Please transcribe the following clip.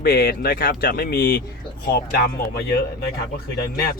เบสนะครับจะไม่มีขอบดำออกมาเยอะนะครับ ก็คือจะแนบ